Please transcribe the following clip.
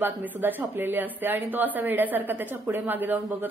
बातमी सुद्धा छापलेली असते आणि तो असा वेड्यासारखा त्याच्या पुढे मागे जाऊन बघत.